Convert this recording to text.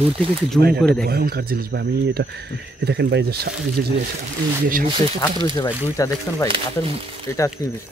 দূর থেকে একটু জুম করে দেখেন। ভয়ঙ্কর জিনিস ভাই। আমি এটা দেখেন ভাই, যে সাপ রয়েছে ভাই দুইটা, দেখছেন ভাই সাপের এটা কি?